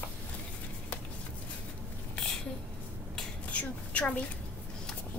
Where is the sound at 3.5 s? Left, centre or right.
Left.